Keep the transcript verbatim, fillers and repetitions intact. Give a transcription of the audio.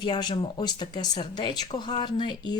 В'яжемо ось таке сердечко гарне. І